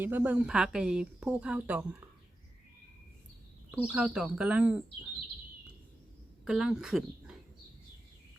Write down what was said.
มาเบิ่งผักไอ้ภูข้าวตอง ภูข้าวตองกำลังขึ้น